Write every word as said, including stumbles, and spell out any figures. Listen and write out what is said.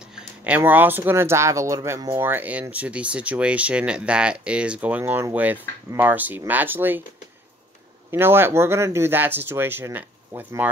And we're also going to dive a little bit more into the situation that is going on with Marcy Matchley. You know what? We're going to do that situation with Marcy.